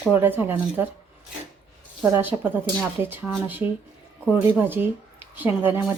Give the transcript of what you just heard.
कोरड्या झाल्यानंतर. तर अशा पद्धतीने आपली छान अशी कोरडी भाजी शेंगदाण्यामध्ये.